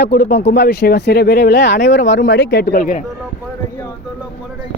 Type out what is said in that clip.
கொடுப்போம் கும்பாபிஷேகம் சிறு விரைவில். அனைவரும் வரும்படி கேட்டுக்கொள்கிறேன்.